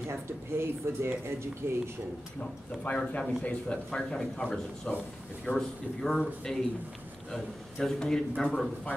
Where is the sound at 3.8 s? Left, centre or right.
Centre.